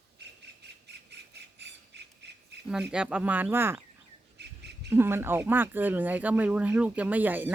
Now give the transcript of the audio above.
มันจะประมาณว่า มันออกมากเกินหรือไงก็ไม่รู้นะลูกจะไม่ใหญ่นะ